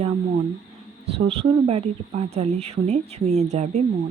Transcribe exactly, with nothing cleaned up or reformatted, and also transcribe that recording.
মন। শ্বশুর বাড়ির পাঁচালি শুনে ছুঁয়ে যাবে মন।